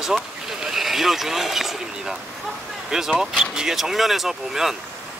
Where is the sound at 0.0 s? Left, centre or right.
Centre.